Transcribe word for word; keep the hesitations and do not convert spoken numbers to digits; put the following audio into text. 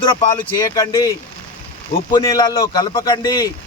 పాలు చేయకండి, ఉప్పు నీళ్ళల్లో కలపకండి.